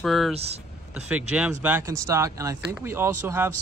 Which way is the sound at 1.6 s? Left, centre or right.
Centre.